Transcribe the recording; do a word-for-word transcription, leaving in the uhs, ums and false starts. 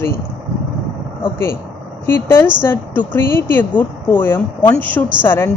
Okay, he tells that to create a good poem, one should surrender.